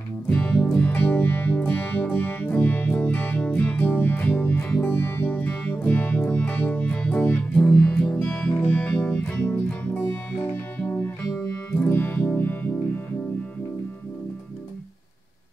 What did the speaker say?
(no speech)